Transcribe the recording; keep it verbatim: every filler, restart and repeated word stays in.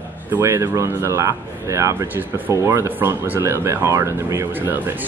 The way the run of the lap, the averages before, the front was a little bit hard and the rear was a little bit.